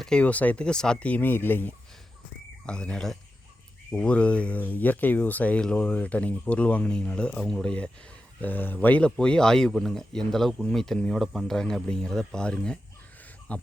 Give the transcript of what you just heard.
இயற்கை விவசாயத்துக்கு சாத்தியமே இல்லைங்க. அதனால் ஒவ்வொரு இயற்கை விவசாயிகள்கிட்ட நீங்கள் பொருள் வாங்கினீங்கனாலும் அவங்களுடைய வயலை போய் ஆய்வு பண்ணுங்கள். எந்த அளவுக்கு உண்மைத்தன்மையோடு பண்ணுறாங்க அப்படிங்கிறத பாருங்கள்.